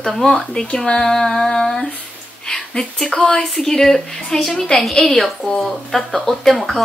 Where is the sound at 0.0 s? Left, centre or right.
Centre; by 3.4 s left.